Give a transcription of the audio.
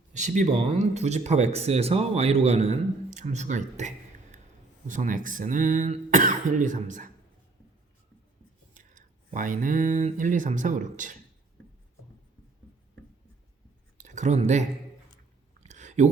12번 두 집합 x에서 y로 가는 함수가 있대. 우선 x는 1, 2, 3, 4, y는 1, 2, 3, 4, 5, 6, 7. 그런데.